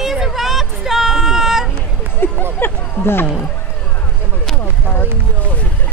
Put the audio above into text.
He's a rock star! Go.